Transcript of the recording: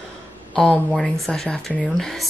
all morning slash afternoon.